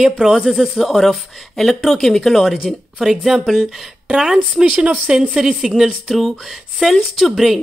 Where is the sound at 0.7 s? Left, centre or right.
Centre.